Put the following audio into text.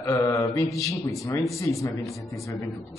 25ª, 26ª, 27ª e 28ª.